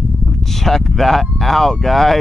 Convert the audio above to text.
Check that out, guys.